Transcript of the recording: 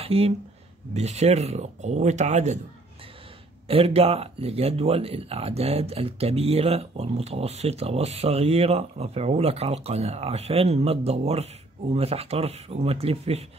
الرحيم بسر قوة عدده. ارجع لجدول الأعداد الكبيرة والمتوسطة والصغيرة، رافعهولك على القناة عشان ما تدورش وما تحترش وما تلفش.